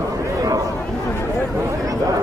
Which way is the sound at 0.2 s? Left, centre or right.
Right.